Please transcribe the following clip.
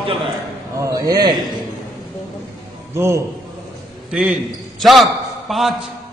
1 2 3 4 5।